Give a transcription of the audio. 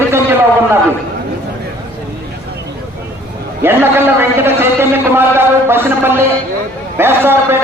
వెనుకంజలో ఉన్నది. ఎండకల్ల వెంకట చైతన్య కుమార్ గారు, బసినపల్లి, బేస్తవారపేట.